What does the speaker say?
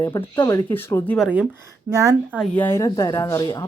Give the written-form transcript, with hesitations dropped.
അടുത്ത വഴിക്ക് ശ്രുതി പറയും, ഞാൻ 5000 തരാമെന്ന് പറയും.